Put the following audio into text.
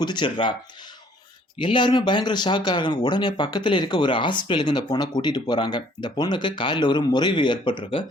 குதிச்சிடுறா. எல்லாருமே பயங்கர ஷாக் ஆகாங்க. உடனே பக்கத்தில் இருக்க ஒரு ஹாஸ்பிட்டலுக்கு இந்த பொண்ணை கூட்டிட்டு போறாங்க. இந்த பொண்ணுக்கு காலில் ஒரு முறிவு ஏற்பட்டிருக்கு.